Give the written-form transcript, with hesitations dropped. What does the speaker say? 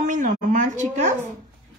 Normal, chicas.